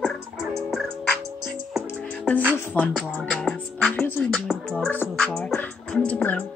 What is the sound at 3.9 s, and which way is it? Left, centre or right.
Speech, left.